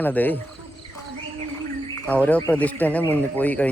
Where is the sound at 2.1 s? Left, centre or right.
Centre.